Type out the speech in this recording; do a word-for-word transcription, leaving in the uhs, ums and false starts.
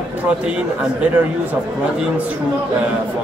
Protein and better use of proteins through uh, for.